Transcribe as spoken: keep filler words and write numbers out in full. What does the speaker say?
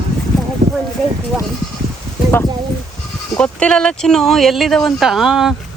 There's one big one. One giant. ಗೊತ್ತಿಲ್ಲಲ್ಲ Chinnu, ಎಲ್ಲಿದಾವಂತ.